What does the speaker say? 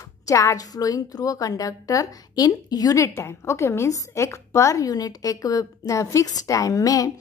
charge flowing through a conductor in unit time. Okay, means एक per unit, एक fix time में।